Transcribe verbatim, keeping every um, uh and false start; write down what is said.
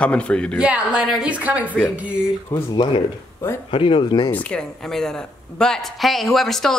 Coming for you, dude. Yeah, Leonard, he's coming for yeah. you, dude. Who's Leonard? What? How do you know his name? Just kidding. I made that up. But hey, whoever stole